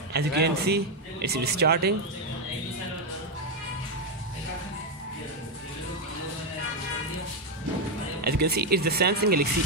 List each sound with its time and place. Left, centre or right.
0.1 s speech: right
8.2 s speech: right